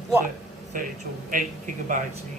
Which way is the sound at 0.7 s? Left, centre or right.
Right.